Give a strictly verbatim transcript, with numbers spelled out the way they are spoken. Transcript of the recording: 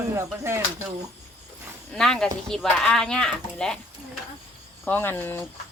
เหลือเปอร์เซ็นต์สู นางก็สิคิดว่าอ้ายากนี่แหละ ของอัน